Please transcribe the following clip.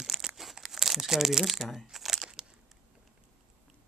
It's got to be this guy.